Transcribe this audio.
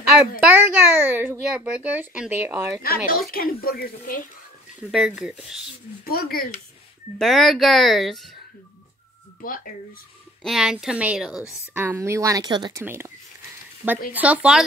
Our burgers. We are burgers and they are tomatoes. Not those kind of burgers, okay? Burgers. Burgers. Burgers. Butters. And tomatoes. We want to kill the tomatoes. But so far.